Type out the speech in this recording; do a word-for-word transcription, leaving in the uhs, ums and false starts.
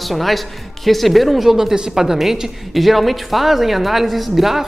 Profissionais que receberam um jogo antecipadamente e geralmente fazem análises gráficas.